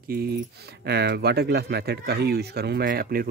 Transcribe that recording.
कि water glass method का ही use करूँ मैं अपने।